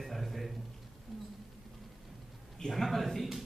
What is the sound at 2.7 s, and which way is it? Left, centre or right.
Speech, centre.